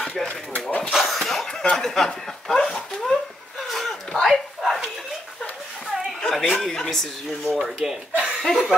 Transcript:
You guys get to watch? Hi, buddy. Hi. I think he misses you more again. Hey,